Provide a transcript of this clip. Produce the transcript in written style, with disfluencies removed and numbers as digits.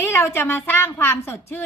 นี่เราจะมาสร้างความสดชื่น